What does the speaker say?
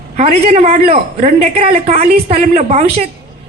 హరిజనవాడలో 2 ఎకరాల ఖాళీ స్థలంలో భవిష్యత్.